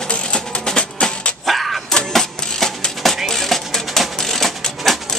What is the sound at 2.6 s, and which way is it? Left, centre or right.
Music, centre.